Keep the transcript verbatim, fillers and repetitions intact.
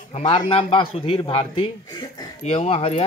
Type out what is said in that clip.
हमार नाम बा सुधीर भारती। ये हरिहर।